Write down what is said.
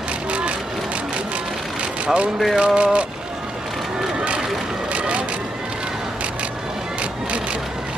가운데요.